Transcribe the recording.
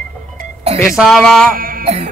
पेसावा।